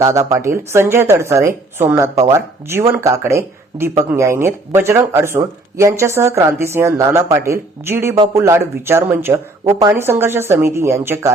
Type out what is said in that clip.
दादा पाटील, संजय तडसरे, सोमनाथ पवार, जीवन काकडे, दीपक न्यायनीत, बजरंग अडसूळ यांच्यासह Krantisinh Nana Patil, GD Bapu Lad विचार मंच व पाणी संघर्ष समिती यांचे.